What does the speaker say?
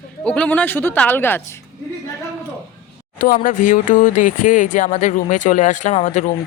ওগুলো মনে হয় শুধু তাল গাছ। তো আমরা ভিউ টু দেখে এই যে আমাদের রুমে চলে আসলাম। আমাদের রুম।